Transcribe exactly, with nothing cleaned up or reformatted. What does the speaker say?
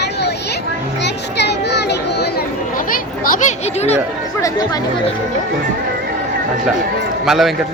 Next time బాబాయ్ బాబాయ్, ఇది చూడు, ఇప్పుడు ఎంత పని. అట్లా మళ్ళీ వెంకట.